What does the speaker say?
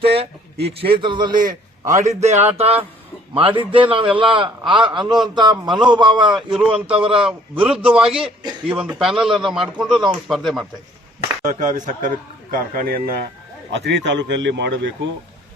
ಈ ಕ್ಷೇತ್ರದಲ್ಲಿ ಆಡಿದ್ದೇ ಆಟ, ಮಾಡಿದ್ದೇ ನಾವೆಲ್ಲ ಅನ್ನುವಂಥ ಮನೋಭಾವ ಇರುವಂಥವರ ವಿರುದ್ಧವಾಗಿ ಈ ಒಂದು ಪ್ಯಾನಲ್ ಅನ್ನು ಮಾಡಿಕೊಂಡು ನಾವು ಸ್ಪರ್ಧೆ ಮಾಡ್ತಾ ಇದ್ದೀವಿ. ಸಹಕಾರಿ ಸಕ್ಕರೆ ಕಾರ್ಖಾನೆಯನ್ನ ಅಥಣಿ ತಾಲೂಕಿನಲ್ಲಿ ಮಾಡಬೇಕು.